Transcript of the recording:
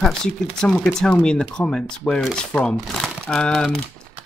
Perhaps someone could tell me in the comments where it's from.